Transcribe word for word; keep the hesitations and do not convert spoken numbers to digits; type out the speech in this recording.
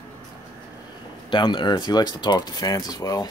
Down to earth. He likes to talk to fans as well.